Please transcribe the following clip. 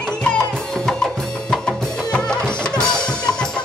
(no speech)